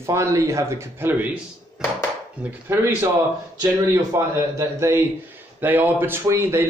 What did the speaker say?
Finally, you have the capillaries. And the capillaries are generally, you'll find they are between, they